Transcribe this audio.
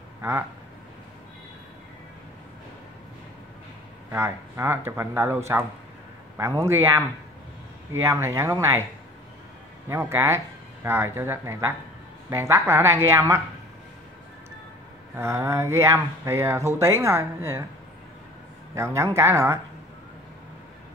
Đó. Rồi, đó, chụp hình đã lưu xong. Bạn muốn ghi âm, ghi âm thì nhấn nút này, nhấn một cái, rồi cho đèn tắt. Đèn tắt là nó đang ghi âm á. Ghi âm thì thu tiếng thôi. Rồi nhấn cái nữa.